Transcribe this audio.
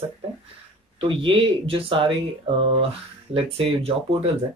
सकते हैं। तो ये जो सारे let's say job portals हैं।